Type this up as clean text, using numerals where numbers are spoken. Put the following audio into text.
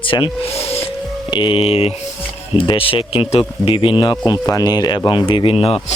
এই দেশে কিন্তু বিভিন্ন কোম্পানির এবং বিভিন্ন।